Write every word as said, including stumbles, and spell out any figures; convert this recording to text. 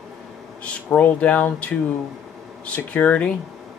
Scroll down to Security.